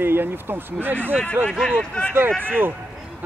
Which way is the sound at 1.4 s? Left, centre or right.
Right.